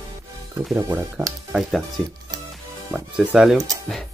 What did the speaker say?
Creo que era por acá. Ahí está, sí. Bueno, se sale.